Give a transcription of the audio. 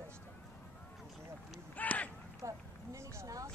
But Mini Schnauzer.